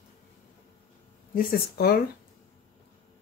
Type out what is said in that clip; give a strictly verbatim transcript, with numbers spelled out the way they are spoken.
This is all.